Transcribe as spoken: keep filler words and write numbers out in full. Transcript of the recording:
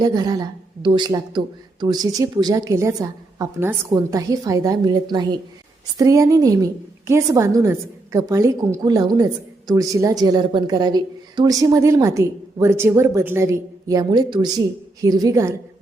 घराला दोष लागतो. तुळशीची पूजा केल्याचा आपणास कोणताही फायदा मिळत नाही. स्त्रियांनी नेहमी केस बांधूनच, कपाळी कुंकू लावूनच तुळशीला जल अर्पण करावे. तुळशीमधील माती वरचेवर बदलावी, यामुळे तुळशी हिरवीगार.